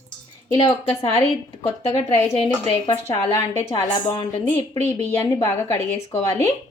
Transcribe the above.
ఇలా ఒక్కసారి కొత్తగా ట్రై చేయండి, బ్రేక్ఫాస్ట్ చాలా అంటే చాలా బాగుంటుంది. ఇప్పుడు ఈ బియ్యాన్ని బాగా కడిగేసుకోవాలి.